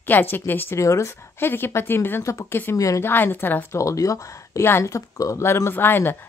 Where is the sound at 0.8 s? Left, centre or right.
Left.